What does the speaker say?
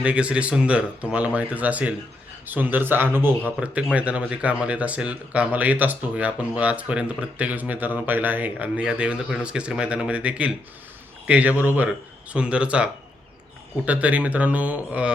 केसरी सुंदर तुम्हाला माहीतच असेल. सुंदरचा अनुभव हा प्रत्येक मैदानामध्ये कामाला येत असतो, हे आपण आजपर्यंत प्रत्येक वेळेस मैदानात पाहिला आहे. आणि या देवेंद्र फडणवीस केसरी मैदानामध्ये देखील तेजाबरोबर सुंदरचा कुठंतरी मित्रांनो.